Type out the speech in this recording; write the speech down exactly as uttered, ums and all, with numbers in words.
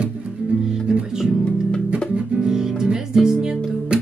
Но почему-то тебя здесь нету.